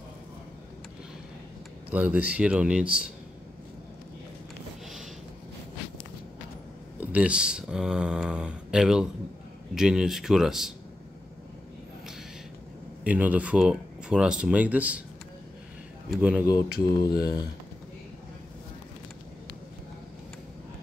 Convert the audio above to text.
Like this hero needs this Evil Genius Cuirass. In order for us to make this, we're gonna go to the